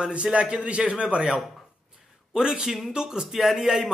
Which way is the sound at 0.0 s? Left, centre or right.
Right.